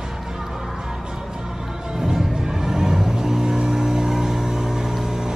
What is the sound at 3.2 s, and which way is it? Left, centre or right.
Vehicle, centre.